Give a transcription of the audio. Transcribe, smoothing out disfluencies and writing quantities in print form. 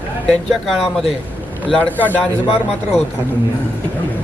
त्यांच्या काळामध्ये लाडका डान्स बार मात्र होता.